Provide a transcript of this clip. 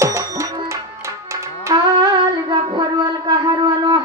আল গাফফারু আল Kahaloo আল।